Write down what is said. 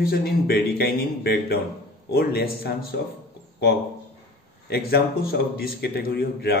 In bradykinin breakdown or less chance of cough. Examples of this category of drug.